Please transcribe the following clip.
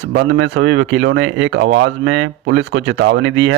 बंद में सभी वकीलों ने एक आवाज़ में पुलिस को चेतावनी दी है।